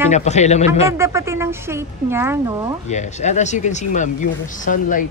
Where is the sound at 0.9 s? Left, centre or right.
Centre.